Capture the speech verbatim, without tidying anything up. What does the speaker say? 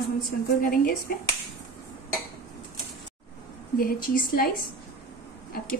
हम स्प्रिंकल करेंगे इसमें। यह है चीज स्लाइस, आपके।